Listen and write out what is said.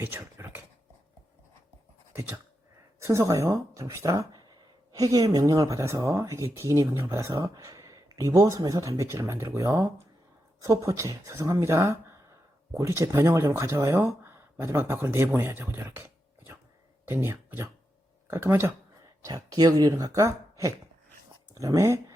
배출. 이렇게. 됐죠? 순서가요. 자, 봅시다. 핵의 명령을 받아서, 핵의 DNA 명령을 받아서 리보솜에서 단백질을 만들고요. 소포체 수송합니다. 골지체 변형을 좀 가져와요. 마지막 밖으로 내보내야죠. 그죠? 이렇게. 그죠? 됐네요. 그죠? 깔끔하죠? 자, 기역 이름은 각각 핵. 그 다음에